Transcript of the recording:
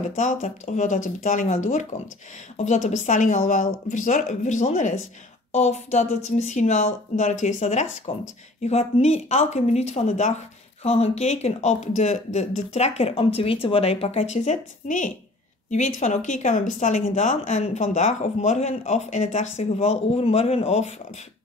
Betaald hebt, of dat de betaling wel doorkomt, of dat de bestelling al wel verzonden is, of dat het misschien wel naar het juiste adres komt. Je gaat niet elke minuut van de dag gaan kijken op de tracker om te weten waar dat je pakketje zit. Nee. Je weet van: oké, ik heb mijn bestelling gedaan en vandaag of morgen of in het ergste geval overmorgen of